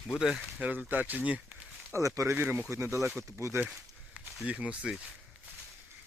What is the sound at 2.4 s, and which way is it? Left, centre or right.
Speech, right.